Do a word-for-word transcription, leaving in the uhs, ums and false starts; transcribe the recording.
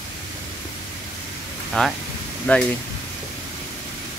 Đấy, đây.